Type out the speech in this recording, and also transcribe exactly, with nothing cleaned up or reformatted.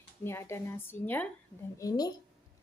Ini ada nasinya dan ini.